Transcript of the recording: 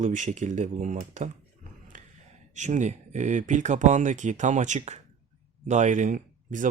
Bir şekilde bulunmakta. Şimdi pil kapağındaki tam açık dairenin bize